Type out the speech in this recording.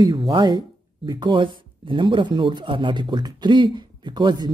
Why? Because the number of nodes are not equal to 3, because the